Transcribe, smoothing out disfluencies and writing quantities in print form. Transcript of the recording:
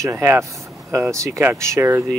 And a half. Seacocks share the